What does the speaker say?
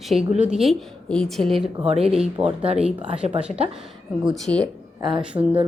সেইগুলো দিয়েই এই ছেলের ঘরের এই পর্দার এই আশেপাশেটা গুছিয়ে সুন্দর।